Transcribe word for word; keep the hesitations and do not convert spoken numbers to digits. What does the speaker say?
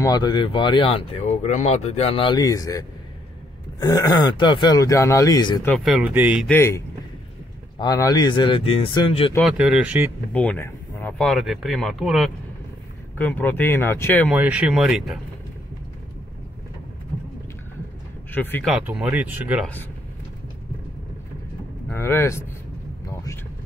Grămadă de variante, o grămadă de analize, tot felul de analize, tot felul de idei. Analizele din sânge toate au ieșit bune, în afară de prima tură, când proteina C m-a ieșit mărită. Și ficatul mărit și gras. În rest, nu știu.